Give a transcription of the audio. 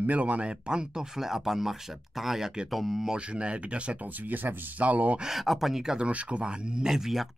Milované pantofle a pan Mach se ptá, jak je to možné, kde se to zvíře vzalo, a paní Kadrnošková neví, jak